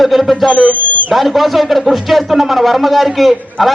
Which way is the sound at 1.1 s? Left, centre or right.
Centre.